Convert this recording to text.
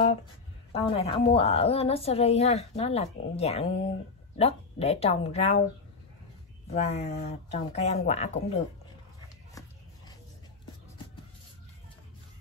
Bao này Thảo mua ở nursery ha, nó là dạng đất để trồng rau và trồng cây ăn quả cũng được.